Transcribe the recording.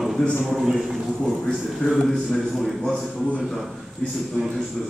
Один саморобний вибуховий пристрій, 3 одиниці нарізної, 20 холодної та 8 пневматичної.